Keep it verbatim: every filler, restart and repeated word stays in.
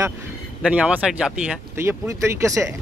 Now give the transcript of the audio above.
Daniyawan side जाती है। तो ये पूरी तरीके से।